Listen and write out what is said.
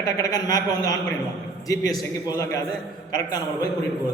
டக்கு டக்குன்னு மேப்பை வந்து ஆன் பண்ணிடுவாங்க. ஜிபிஎஸ் எங்கே போகுதோ அங்கே அது கரெக்டாக நம்மளை போய் கூட்டிகிட்டு போகுது.